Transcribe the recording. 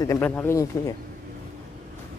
Temprano harganya sini ya.